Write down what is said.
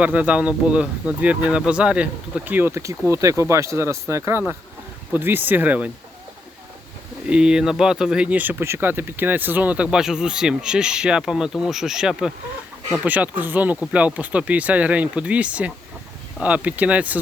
Недавно були в Надвірні на базарі, то такі кугути, як ви бачите зараз на екранах, по 200 гривень. І набагато вигідніше почекати під кінець сезону, так бачу, з усім. Чи щепами, тому що щепи на початку сезону купляв по 150 гривень, по 200, а під кінець сезону.